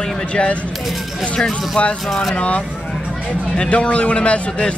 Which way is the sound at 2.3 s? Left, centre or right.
Left.